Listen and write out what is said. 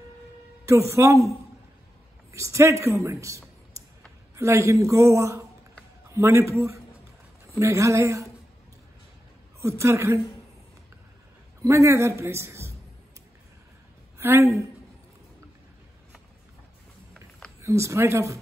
to form state governments like in Goa, Manipur, Meghalaya, Uttarakhand, many other places. And in spite of